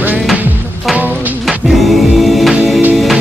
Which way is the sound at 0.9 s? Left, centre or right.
Right.